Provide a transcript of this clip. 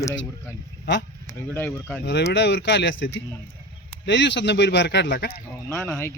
Driver काली. हा? रवी driver काली. रवी driver का आले असते ती. लय दिवसात बैल बाहेर काढला का? हो, ना ना, आहे.